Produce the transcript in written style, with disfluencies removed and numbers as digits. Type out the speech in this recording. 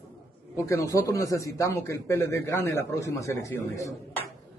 Porque nosotros necesitamos que el PLD gane las próximas elecciones.